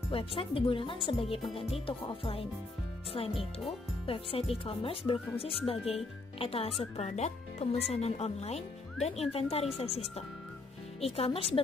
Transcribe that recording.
Website digunakan sebagai pengganti toko offline. Selain itu, website e-commerce berfungsi sebagai etalase produk, pemesanan online, dan inventarisasi stok. E-commerce.